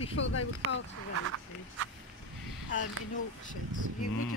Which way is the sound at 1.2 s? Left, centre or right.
Right.